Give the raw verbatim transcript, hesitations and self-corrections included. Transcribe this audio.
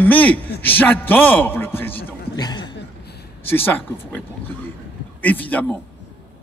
Mais j'adore le président Poutine. C'est ça que vous répondriez, évidemment.